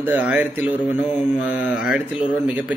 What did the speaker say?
ஆயிரத்தில் ஒருவனும் ஆயிரத்தில் ஒருவன் மிகப்பெரிய.